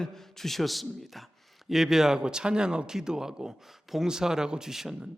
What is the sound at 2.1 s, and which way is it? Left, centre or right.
A man's voice, right.